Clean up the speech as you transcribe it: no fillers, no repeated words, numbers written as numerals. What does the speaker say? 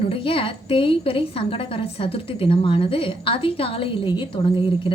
தேய்பிறை சங்கடகர சதுர்த்தி தினமானது அதிகாலையிலேயே தொடங்க இருக்கிறது.